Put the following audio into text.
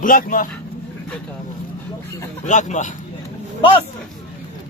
Bırakma. Bırakma. Bas.